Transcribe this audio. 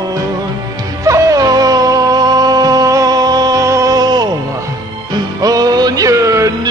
Fall on your